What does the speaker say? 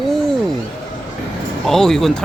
오, 이건.